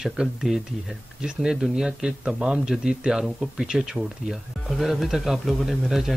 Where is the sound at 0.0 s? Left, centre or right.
Centre.